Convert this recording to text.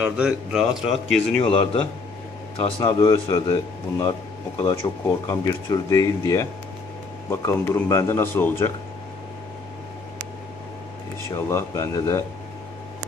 Rahat rahat geziniyorlardı. Tahsin abi de öyle söyledi. Bunlar o kadar çok korkan bir tür değil diye. Bakalım durum bende nasıl olacak. İnşallah bende de.